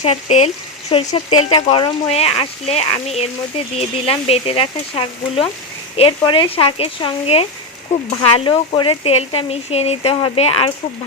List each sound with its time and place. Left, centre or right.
0.0 s speech: left